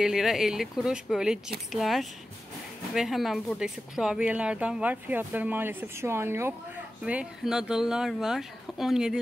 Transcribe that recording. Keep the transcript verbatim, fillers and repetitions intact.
lira elli kuruş böyle cipsler. Ve hemen burada ise kurabiyelerden var. Fiyatları maalesef şu an yok. Ve noodle'lar var. on yedi.